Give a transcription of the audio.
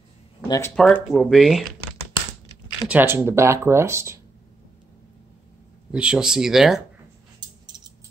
Next part will be attaching the backrest, which you'll see there.